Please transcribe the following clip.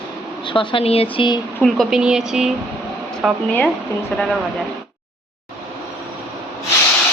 শশা নিয়েছি, ফুলকপি নিয়েছি, সব নিয়ে 300 টাকার বাজার।